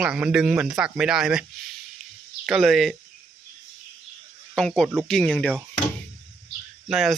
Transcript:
หลังมันดึงเหมือนสักไม่ได้ไหม ก็เลย ต้องกดลูกกลิ้งอย่างเดียว น่าจะ